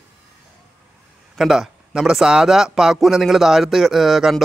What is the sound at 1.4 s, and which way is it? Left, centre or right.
A man's voice, centre.